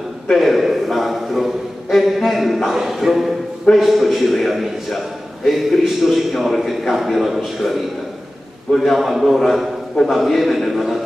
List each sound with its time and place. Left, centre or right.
0.4 s a man's voice: centre